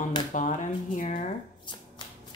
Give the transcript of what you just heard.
On the bottom here.